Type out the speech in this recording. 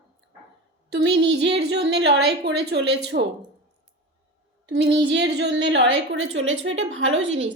তুমি নিজের জন্যে লড়াই করে চলেছো, তুমি নিজের জন্যে লড়াই করে চলেছো, এটা ভালো জিনিস।